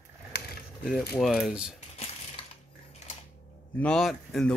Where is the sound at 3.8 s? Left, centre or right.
Centre.